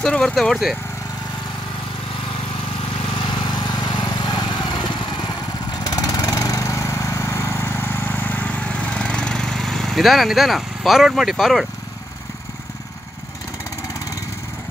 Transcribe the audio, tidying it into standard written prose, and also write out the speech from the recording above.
ಬರುತ್ತೆ, ಓಡಿಸಿ. ನಿಧಾನ ನಿಧಾನ, ಫಾರ್ವರ್ಡ್ ಮಾಡಿ, ಫಾರ್ವರ್ಡ್.